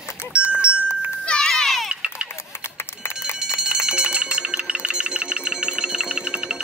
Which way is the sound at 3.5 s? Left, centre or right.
Centre.